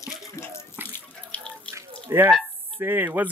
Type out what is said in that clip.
Yes. Hey, what's